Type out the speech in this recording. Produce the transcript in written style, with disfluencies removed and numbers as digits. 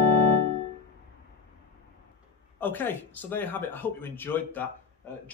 Okay, so there you have it. I hope you enjoyed that.